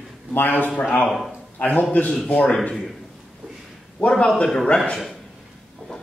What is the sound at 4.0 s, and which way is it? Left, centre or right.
Speech, left.